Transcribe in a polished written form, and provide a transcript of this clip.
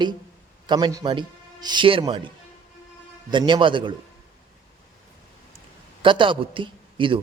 Comment ಮಾಡಿ, share ಮಾಡಿ. ಧನ್ಯವಾದಗಳು. ಕಥಾಬುತ್ತಿ ಇದು.